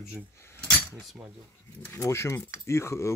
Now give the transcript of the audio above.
Не самоделки. В общем, их